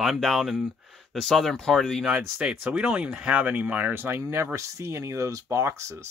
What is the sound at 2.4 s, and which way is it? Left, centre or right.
Speech, centre.